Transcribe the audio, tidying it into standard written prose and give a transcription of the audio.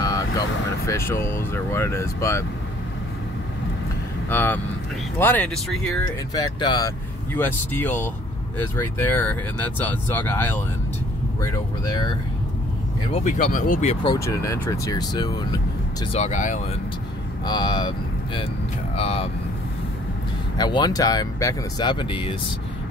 Government officials or what it is, but a lot of industry here. In fact, U.S. Steel is right there, and that's Zug Island right over there. And we'll be approaching an entrance here soon to Zug Island. At one time back in the 70s,